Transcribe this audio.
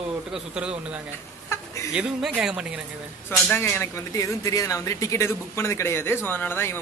ஒட்டுக்கா சுற்றுறது ஒன்று தாங்க. எதுவுமே கேட்க மாட்டேங்கிறாங்க இவன். ஸோ அதாங்க, எனக்கு வந்துட்டு எதுவும் தெரியாது. நான் வந்துட்டு டிக்கெட் எதுவும் புக் பண்ணது கிடையாது. ஸோ அதனால தான் இவன்.